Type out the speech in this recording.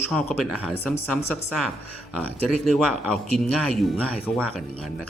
ชอบก็เป็นอาหารซ้ำๆซากๆจะเรียกได้ว่าเอากินง่ายอยู่ง่ายก็ว่ากันอย่างนั้นนะ